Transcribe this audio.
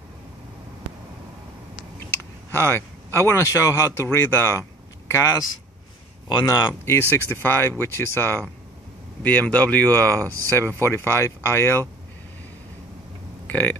Hi, I want to show how to read a CAS on a E65, which is a BMW 745 IL. Okay,